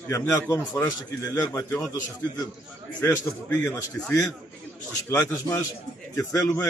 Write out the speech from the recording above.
Για μια ακόμη φορά στο Κιλελέρ, ματαιώντας αυτή την φέστα που πήγε να στηθεί στις πλάτες μας και θέλουμε.